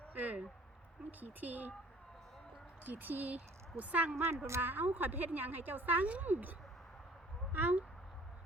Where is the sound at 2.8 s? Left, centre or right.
Right.